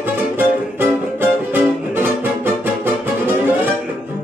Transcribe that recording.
(no speech)